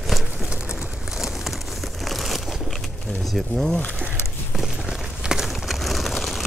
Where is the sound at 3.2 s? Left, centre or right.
Centre.